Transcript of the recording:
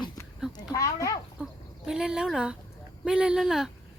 เอา เช้าแล้ว ไม่เล่นแล้วเหรอ ไม่เล่นแล้วเหรอ?